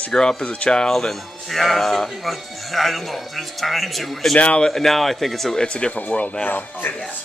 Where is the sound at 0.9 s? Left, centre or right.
Centre.